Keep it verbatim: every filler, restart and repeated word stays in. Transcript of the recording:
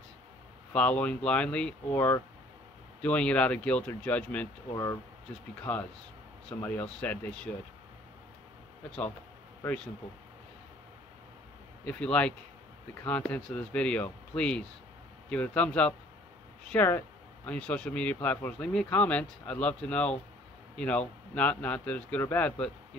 following blindly or doing it out of guilt or judgment or just because somebody else said they should. That's all. Very simple. If you like the contents of this video, please give it a thumbs up, share it on your social media platforms, leave me a comment. I'd love to know, you know, not, not that it's good or bad, but you